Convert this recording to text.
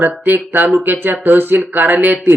प्रत्येक तालुक्याच्या तहसील कार्यालयातील.